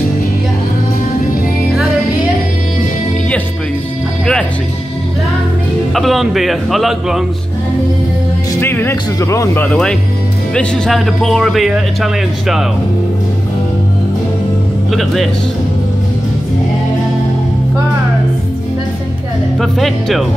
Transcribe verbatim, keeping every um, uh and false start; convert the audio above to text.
Another beer? Yes, please. Grazie. A blonde beer. I like blondes. Stevie Nicks is a blonde, by the way. This is how to pour a beer Italian style. Look at this. First, that's in color. Perfecto.